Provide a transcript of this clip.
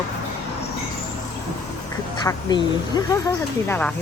คึกคักดี ที่นาราธิ